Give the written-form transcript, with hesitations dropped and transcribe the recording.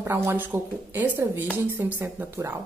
Comprar um óleo de coco extra virgem, 100% natural.